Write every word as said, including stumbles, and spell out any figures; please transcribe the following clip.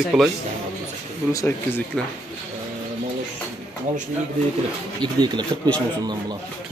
Bular bir sakkizliklar. Malosh maloshni ikkida ikkilik, ikkida ikkilik qirq besh ming so'mdan bular.